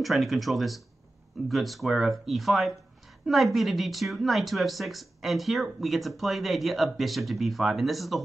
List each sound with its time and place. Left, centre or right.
0.0 s a woman's voice: centre